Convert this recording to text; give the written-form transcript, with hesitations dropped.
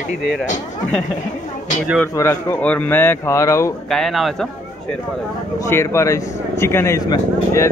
दे रहा है मुझे और स्वराज को, और मैं खा रहा हूँ, क्या नाम है sir? Sherpa rice. Sherpa rice chicken है इसमें। ये।